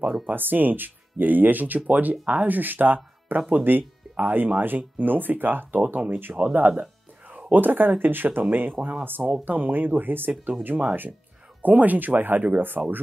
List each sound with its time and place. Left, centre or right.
0.3 s speech: right
7.3 s speech: right
10.7 s speech: right